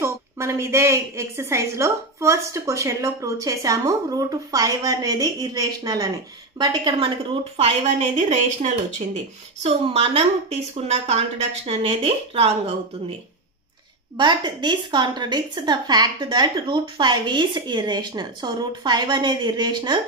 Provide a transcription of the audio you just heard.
So మనం ఇదే ఎక్సర్సైజ్లో first క్వశ్చన్లో ప్రూవ్ చేసాము √5 అనేది ఇర్రేషనల్ అని. బట్ ఇక్కడ మనకి √5 అనేది రేషనల్ వచ్చింది. సో మనం తీసుకున్న కాంట్రడిక్షన్ అనేది రాంగ్ అవుతుంది. But this contradicts the fact that √5 is irrational. So √5 అనేది ఇర్రేషనల్.